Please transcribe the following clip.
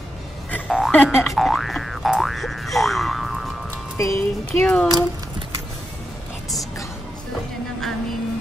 Thank you. Let's go. So, yan ang aming